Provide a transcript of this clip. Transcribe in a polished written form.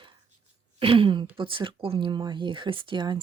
По церковній магії християнській.